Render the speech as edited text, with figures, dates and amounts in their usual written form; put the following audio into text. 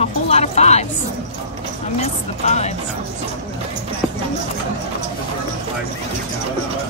A whole lot of fives. I missed the fives.